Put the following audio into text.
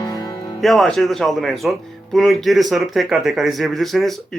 Yavaşça da çaldım en son. Bunu geri sarıp tekrar tekrar izleyebilirsiniz.